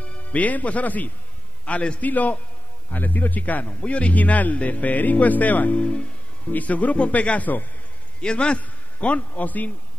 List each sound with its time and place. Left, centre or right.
0.0 s a man's voice: left
3.6 s speech: left
5.8 s music: left
6.5 s speech: left
8.2 s a man's voice: left